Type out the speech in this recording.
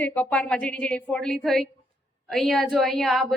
કપાળમાં ઝીણી ઝીણી ફોડલી થઈ. અહીંયા જો, અહીંયા આ.